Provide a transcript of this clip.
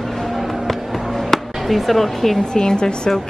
These little canteens are so